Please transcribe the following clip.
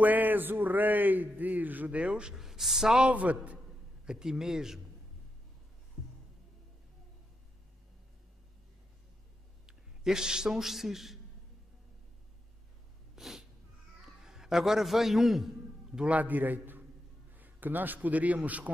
És o rei de judeus, salva-te a ti mesmo. Estes são os ses. Agora vem um do lado direito, que nós poderíamos